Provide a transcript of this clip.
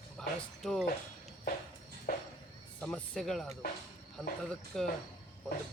ಭಾಳಷ್ಟು ಸಮಸ್ಯೆಗಳಾದವು. ಅಂಥದಕ್ಕೆ ಒಂದು.